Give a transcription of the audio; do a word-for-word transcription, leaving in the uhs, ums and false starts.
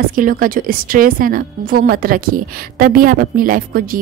Kilo का जो stress है ना वो मत रखिए, तभी आप अपनी लाइफ को जी।